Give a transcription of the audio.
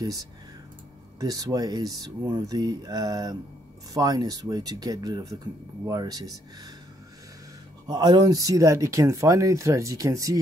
This way is one of the finest way to get rid of the viruses. I don't see that it can find any threats. You can see.